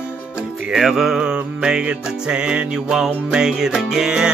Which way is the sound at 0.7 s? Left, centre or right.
Centre.